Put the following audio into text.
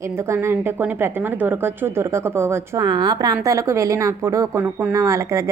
ఎందుకనంటే కొన్ని ప్రతిమలు దొరకవచ్చు, దొరకకపోవచ్చు. ఆ ప్రాంతాలకు వెళ్ళినప్పుడు కొనుక్కున్న వాళ్ళ దగ్గర.